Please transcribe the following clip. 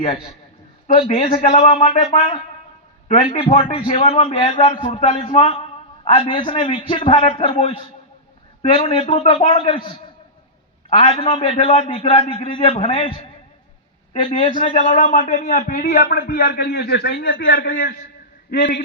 છે. તો દેશ ચલાવવા માટે પણ 2047માં, 2047માં આ દેશને વિકસિત ભારત કરવો છે, તો એનું નેતૃત્વ કોણ કરશે? આજનો બેઠેલો આ દીકરા દીકરી જે ભણે છે, તે દેશને ચલાવવા માટેની આ પેઢી આપણે તૈયાર કરીએ છીએ, સૈન્ય તૈયાર કરીએ છીએ. એ.